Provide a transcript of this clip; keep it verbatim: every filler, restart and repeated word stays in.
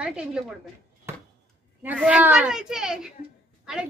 টেবিলে পড়বে। একবার হয়েছে। আরেক।